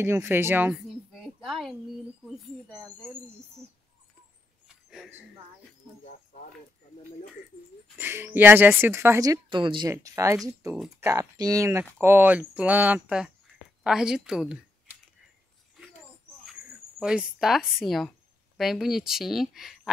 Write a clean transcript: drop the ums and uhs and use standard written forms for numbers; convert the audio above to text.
Um feijão. Ai, é milho cozido, é uma delícia. Bom demais. E a Gessildo faz de tudo, gente. Faz de tudo. Capina, colhe, planta. Faz de tudo. Pois tá assim, ó. Bem bonitinho.